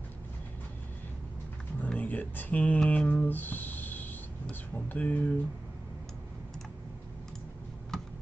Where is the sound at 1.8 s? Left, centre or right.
Left.